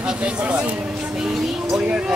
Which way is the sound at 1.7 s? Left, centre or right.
Centre.